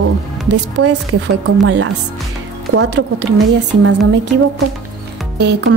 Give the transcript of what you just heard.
Después, que fue como a las 4, 4:30, si más no me equivoco. Como